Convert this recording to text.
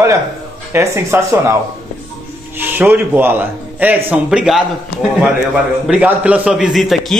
Olha, é sensacional. Show de bola. Edson, obrigado. Oh, valeu, valeu. Obrigado pela sua visita aqui.